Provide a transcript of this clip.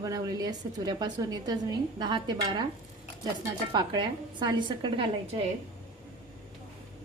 बनवलेली असते चुऱ्यापासून. इथंच मी 10 ते 12 लसणाच्या पाकळ्या सालीसकट घालायच्या आहेत.